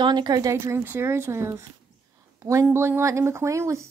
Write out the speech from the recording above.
Dinoco Daydream series, we have Bling Bling Lightning McQueen with